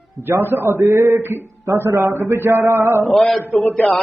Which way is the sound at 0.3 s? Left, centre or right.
Right.